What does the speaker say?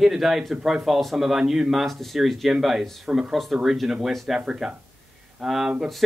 Here today to profile some of our new Master Series djembes from across the region of West Africa. We've got